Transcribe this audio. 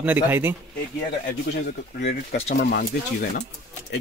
आपने दिखाई थी। एक ये अगर एजुकेशन से रिलेटेड कस्टमर मांगते चीज़ें ना, एक।